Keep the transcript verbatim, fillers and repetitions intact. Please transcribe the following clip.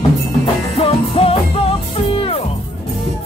Sometimes I feel.